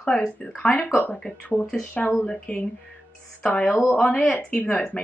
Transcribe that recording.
Close, it's kind of got like a tortoiseshell looking style on it, even though it's made